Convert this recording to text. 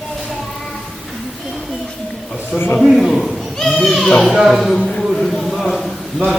Особливо ми заглянемо кожен з нас.